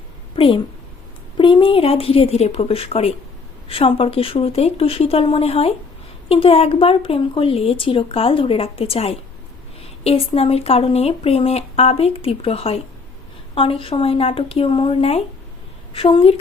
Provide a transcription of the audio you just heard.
প্রেম। প্রেমে এরা ধীরে ধীরে প্রবেশ করে। সম্পর্কের শুরুতে একটু শীতল মনে হয়, কিন্তু একবার প্রেম করলে চিরকাল ধরে রাখতে চায়। এস নামের কারণে প্রেমে আবেগ তীব্র হয়। অনেক সময় নাটকীয় মোড় নেয়। সঙ্গীর।